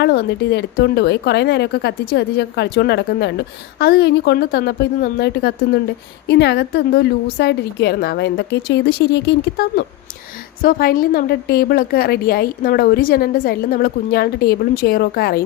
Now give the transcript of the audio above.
വന്നിട്ട് ഇത് എടുത്തുകൊണ്ട് പോയി കുറേ നേരമൊക്കെ കത്തിച്ച് കത്തിച്ചൊക്കെ കളിച്ചുകൊണ്ട് നടക്കുന്നുണ്ട്. അത് കഴിഞ്ഞ് കൊണ്ട് തന്നപ്പോൾ ഇത് നന്നായിട്ട് കത്തുന്നുണ്ട്. ഇതിനകത്ത് എന്തോ ലൂസായിട്ടിരിക്കുമായിരുന്നു. അവൻ എന്തൊക്കെ ചെയ്ത് ശരിയാക്കി എനിക്ക് തന്നു. സോ ഫൈനലി നമ്മുടെ ടേബിളൊക്കെ റെഡിയായി. നമ്മുടെ ഒരു ജനലിന്റെ സൈഡിൽ നമ്മൾ കുഞ്ഞാളുടെ ടേബിളും ചെയറും ഒക്കെ അറേഞ്ച്.